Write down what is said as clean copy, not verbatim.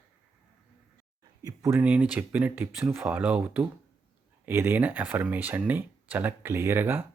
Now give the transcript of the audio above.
ఇప్పుడు నేను చెప్పిన టిప్స్ను ఫాలో అవుతూ ఏదైనా అఫర్మేషన్ని చాలా క్లియర్గా.